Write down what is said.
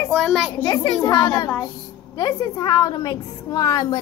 Or it might just be one of us. This is how to make slime, but.